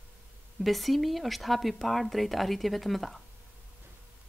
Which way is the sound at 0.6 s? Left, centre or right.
Centre.